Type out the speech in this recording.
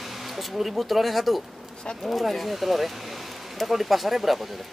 Oh, 10.000 telurnya satu. Murah di sini telur ya. Nah, kalau di pasarnya berapa tuh?